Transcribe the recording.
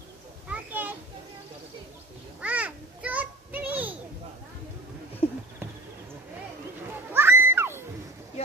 Okay. 1, 2, 3.